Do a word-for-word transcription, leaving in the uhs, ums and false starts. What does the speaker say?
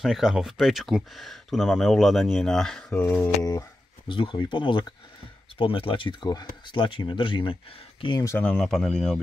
Nechá ho v pečku. Tu nám máme ovládanie na e, vzduchový podvozok. Spodné tlačítko stlačíme, držíme, kým sa nám na paneli neobjaví.